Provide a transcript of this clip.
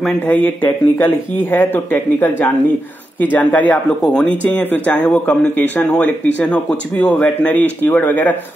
है ये टेक्निकल ही है, तो टेक्निकल जानने की जानकारी आप लोग को होनी चाहिए, फिर चाहे वो कम्युनिकेशन हो, इलेक्ट्रीशियन हो, कुछ भी हो, वेटनरी, स्टीवर्ड वगैरह।